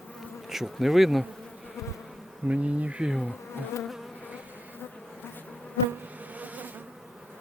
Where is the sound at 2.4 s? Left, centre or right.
Right.